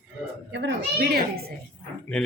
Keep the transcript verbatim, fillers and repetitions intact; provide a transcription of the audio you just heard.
ఎవరు వీడియో తీసే. నేను.